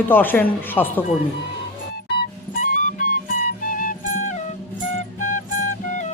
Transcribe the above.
আসেন স্বাস্থ্যকর্মী।